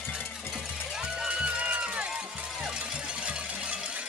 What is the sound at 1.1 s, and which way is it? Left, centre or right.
Music, centre.